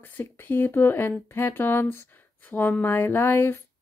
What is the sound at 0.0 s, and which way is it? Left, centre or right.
Speech, left.